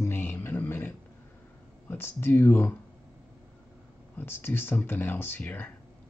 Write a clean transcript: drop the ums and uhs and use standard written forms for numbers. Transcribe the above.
Name in a minute. Let's do something else here.